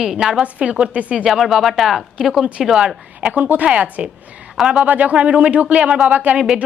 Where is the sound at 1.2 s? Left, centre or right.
Centre.